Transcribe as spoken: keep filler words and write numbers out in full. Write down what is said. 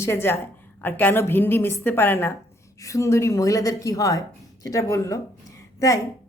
যায় আর কেন ভিন্ডি মিশতে পারে না, সুন্দরী মহিলাদের কি হয় সেটা বলল। তাই।